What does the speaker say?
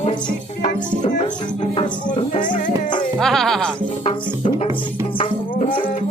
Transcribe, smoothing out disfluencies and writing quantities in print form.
আহা।